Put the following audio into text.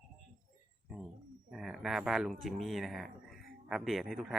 นี่นะฮะหน้าบ้านลุงจิมมี่นะฮะ อัปเดตให้ทุกท่าน